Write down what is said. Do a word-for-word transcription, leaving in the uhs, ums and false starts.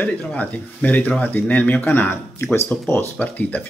Ben ritrovati, ben ritrovati nel mio canale in questo post partita.